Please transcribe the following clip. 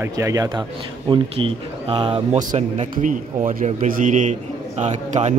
किया गया था। उनकी मोहसिन नकवी और वज़ीर कानून।